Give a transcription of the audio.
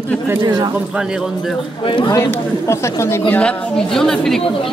Qu'on prend les rondeurs. Oui, c'est pour ça qu'on est bien. Comme là, pour midi, on a fait les cookies.